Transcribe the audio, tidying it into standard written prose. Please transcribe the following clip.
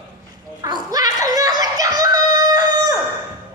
Aku akan melawan kamu.